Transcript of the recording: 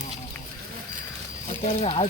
અત્યારે હાલ.